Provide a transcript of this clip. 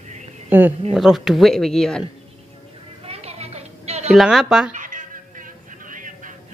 Roh dhuwit iki, Yon. Bilang apa?